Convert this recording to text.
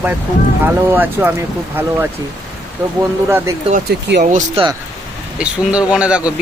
সবাই খুব ভালো আছো, আমি খুব ভালো আছি। তো বন্ধুরা দেখতে পাচ্ছ কি অবস্থা এই সুন্দরবনে। দেখো।